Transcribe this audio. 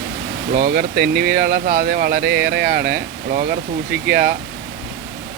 Vlogger തെന്നി വീഴാനുള്ള സാധ്യത വളരെയേറെയാണ്. Vlogger സൂക്ഷിക്കുക.